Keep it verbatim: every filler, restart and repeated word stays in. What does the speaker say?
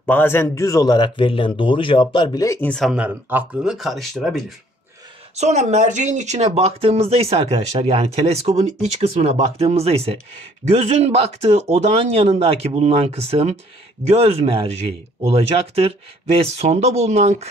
Bazen düz olarak verilen doğru cevaplar bile insanların aklını karıştırabilir. Sonra merceğin içine baktığımızda ise arkadaşlar, yani teleskobun iç kısmına baktığımızda ise gözün baktığı odağın yanındaki bulunan kısım göz merceği olacaktır. Ve sonda bulunan